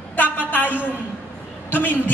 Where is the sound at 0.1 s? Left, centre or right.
Left.